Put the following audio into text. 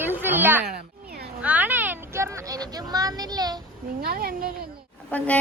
ഇല്ല. ആണേ, എനിക്ക് ഉമ്മ വന്നില്ലേ? നിങ്ങൾ രണ്ടുപേരും. അപ്പം.